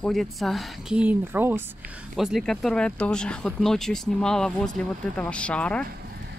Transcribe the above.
Находится Кинросс, возле которого я тоже вот ночью снимала возле вот этого шара.